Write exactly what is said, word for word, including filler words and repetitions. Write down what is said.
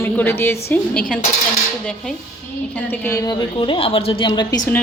আমি করে দিয়েছি। এখান থেকে আমি একটু দেখাই, এখান থেকে এইভাবে করে আবার যদি আমরা পিছনের।